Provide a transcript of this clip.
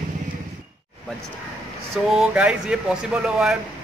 So guys ये possible हुआ है।